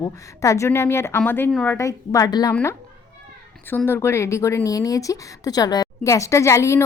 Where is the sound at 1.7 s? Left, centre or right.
Left.